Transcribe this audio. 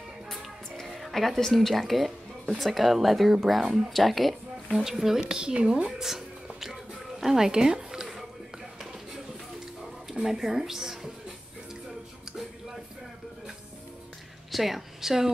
I got this new jacket. It's like a leather brown jacket. And it's really cute. I like it. And my purse. So yeah, so.